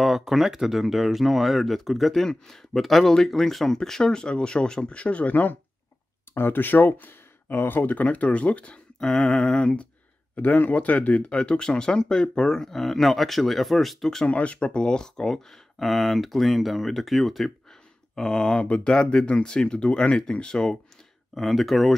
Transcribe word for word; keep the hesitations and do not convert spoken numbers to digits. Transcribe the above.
Connected and there's no air that could get in. But I will link, link some pictures. I will show some pictures right now uh, to show uh, how the connectors looked. And then what I did, I took some sandpaper. Uh, no, actually, I first took some isopropyl alcohol and cleaned them with the Q-tip. Uh, but that didn't seem to do anything. So uh, the corrosion